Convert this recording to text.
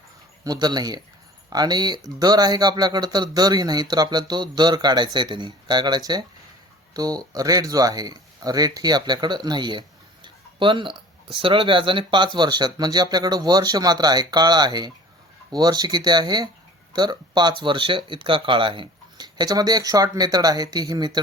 मुद्दल नाही आहे. आणि दर आहे का आपल्याकडं? तर दरही नाही. तर आपल्याला तो दर काढायचा आहे. त्यांनी काय काढायचं आहे? तो रेट जो आहे, रेट ही आपल्याकडं नाही आहे. पण सरळ व्याजाने 5 वर्षात, म्हणजे आपल्याकडं वर्ष मात्र आहे, काळ आहे. वर्ष किती आहे? तर 5 वर्ष इतका काळ आहे. ह्याच्यामध्ये एक शॉर्ट मेथड आहे, ती ही मेथड.